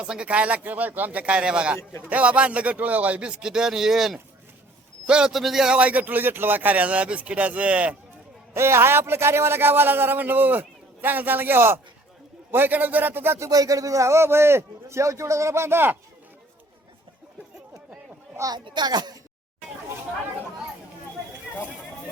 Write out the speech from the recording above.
संग खायला लागते बायको आमच्या काय रे बघा. तेव्हा बांधलं गटुळ बाई, बिस्किट आणि येन सगळं तुम्हीच घ्या बाई. गटुळ घेतलं बा खाऱ्याचं, बिस्किटाचं. हे हाय आपलं कार्यवाला गावाला जरा म्हणलं भाऊ चांगलं चांगलं घ्यावा. भयकडे जरा आता जातो, भयकडे बी जरा. ओ भाई, शेव चिवडा जरा बांधा. काका.